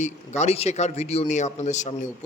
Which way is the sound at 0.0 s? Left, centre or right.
Left.